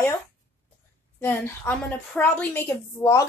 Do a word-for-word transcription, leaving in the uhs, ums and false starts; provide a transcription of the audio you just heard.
Then I'm gonna probably make a vlog.